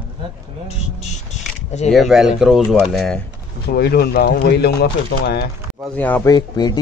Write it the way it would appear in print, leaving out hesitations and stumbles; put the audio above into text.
अच्छा, ये वेलक्रोज वाले हैं। वही ढूंढ रहा हूँ, वही लूंगा फिर तो मैं। बस यहाँ पे एक पेटी।